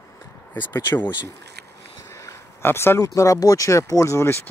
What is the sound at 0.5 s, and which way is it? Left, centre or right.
Speech, left.